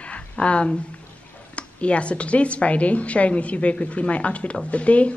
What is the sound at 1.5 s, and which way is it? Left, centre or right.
A woman's voice, left.